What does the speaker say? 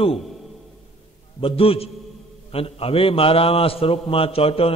બધું જ. અને હવે મારામાં સ્વરૂપમાં ચોટ્યો.